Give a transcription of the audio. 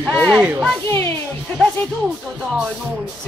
Voleva. Ma che? Che da seduto, to, Nunzio?